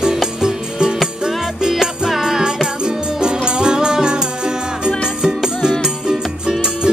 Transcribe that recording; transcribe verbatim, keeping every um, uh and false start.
Setia padamu.